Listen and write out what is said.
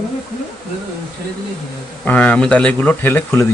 হ্যাঁ, আমি তাহলে এগুলো ঠেলে খুলে দিচ্ছি।